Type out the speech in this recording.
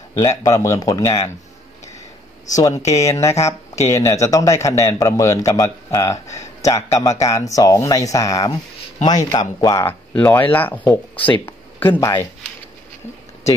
และประเมินผลงาน ส่วนเกณฑ์นะครับ เกณฑ์เนี่ยจะต้องได้คะแนนประเมิน จากกรรมการ 2 ใน 3 ไม่ต่ำกว่าร้อยละ 60 ขึ้นไป